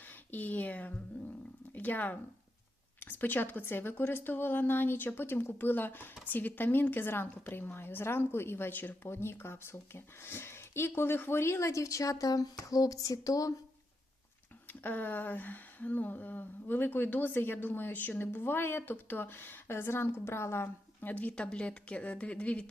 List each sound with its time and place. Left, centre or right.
0.0 s speech: left
9.0 s speech: left
14.7 s speech: left
21.0 s speech: left